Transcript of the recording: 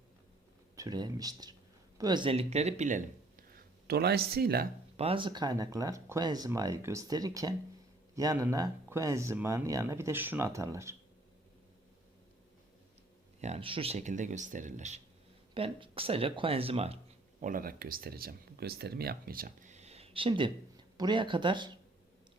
Türemiştir. Bu özellikleri bilelim. Dolayısıyla bazı kaynaklar koenzim A'yı gösterirken yanına koenzim A'nın yanına bir de şunu atarlar. Yani şu şekilde gösterirler. Ben kısaca koenzim A olarak göstereceğim. Bu gösterimi yapmayacağım. Şimdi buraya kadar.